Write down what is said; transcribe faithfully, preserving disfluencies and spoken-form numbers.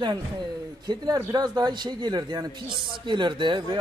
E, kediler biraz daha şey gelirdi, yani pis gelirdi. Veya